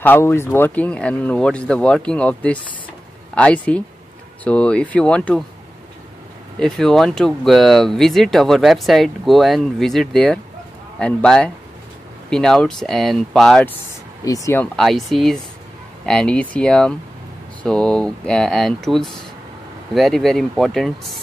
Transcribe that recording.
How is working and what is the working of this IC. So if you want to visit our website, go and visit there and buy pinouts and parts, ECM ICs and ECM, so and tools, very very important.